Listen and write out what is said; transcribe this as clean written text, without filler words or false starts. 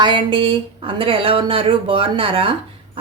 Hi అండి, అందరూ ఎలా ఉన్నారు? బాగున్నారా?